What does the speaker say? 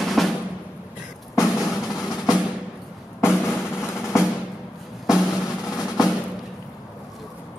(no speech)